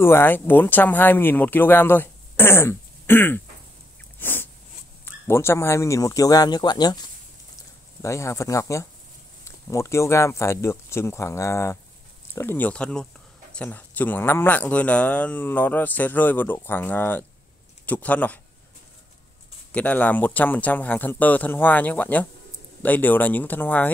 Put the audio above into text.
Ưu ái 420.000 1 kg thôi. 420.000 1 kg nhé các bạn nhé. Đấy, hàng Phật Ngọc nhé. 1 kg phải được chừng khoảng rất là nhiều thân luôn. Xem nào, chừng khoảng 5 lạng thôi là nó sẽ rơi vào độ khoảng chục thân rồi. Cái này là 100% hàng thân tơ, thân hoa nhé các bạn nhé. Đây đều là những thân hoa hết.